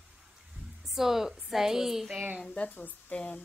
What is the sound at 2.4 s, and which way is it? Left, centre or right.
Speech, left.